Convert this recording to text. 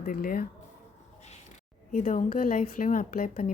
இல்லையா? இதை உங்கள் லைஃப்லேயும் அப்ளை பண்ணி.